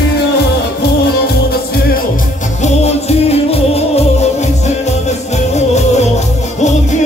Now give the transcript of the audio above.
Ponovo na sjelo, dođi Lolo, bit će nam veselo.